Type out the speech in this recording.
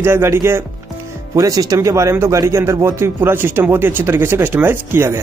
जाए गाड़ी के पूरे सिस्टम के बारे में तो गाड़ी के अंदर बहुत ही पूरा सिस्टम बहुत ही अच्छी तरीके से कस्टमाइज किया गया।